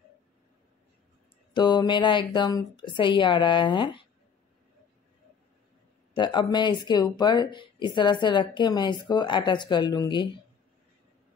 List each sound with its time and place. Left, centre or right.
1.5 s speech: centre
6.1 s speech: centre